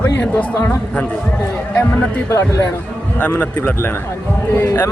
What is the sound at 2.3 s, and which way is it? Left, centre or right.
Speech, left.